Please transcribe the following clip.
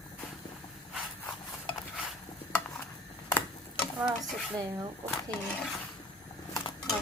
ว่าสุกแล้ว โอเค เรา